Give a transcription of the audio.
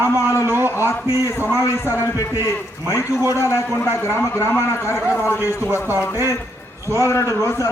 గ్రామాలలో ఆత్మీయ సమావేశాలను పెట్టి మైకు కూడా లేకుండా గ్రామ గ్రామాన కార్యక్రమాలు చేస్తూ వస్తా ఉంటే సోదరుడు రోసా.